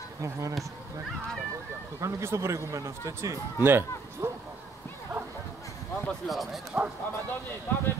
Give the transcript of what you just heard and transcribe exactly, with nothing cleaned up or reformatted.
Ναι, ωραία. Το κάνω και στο προηγούμενο αυτό, έτσι. Ναι. Πάμε, Αντώνη, πάμε.